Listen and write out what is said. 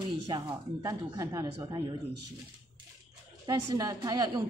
注意一下哈，你单独看它的时候，它有一点斜，但是呢，它要用。